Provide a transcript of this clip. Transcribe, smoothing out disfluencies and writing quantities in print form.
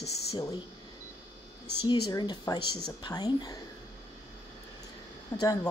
Is silly. This user interface is a pain. I don't